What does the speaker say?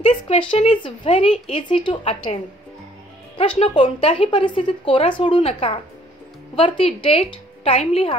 This question is very easy to attempt. प्रश्न कोणत्याही परिस्थितीत कोरा सोडू नका. वरती डेट, टाइम लिहा.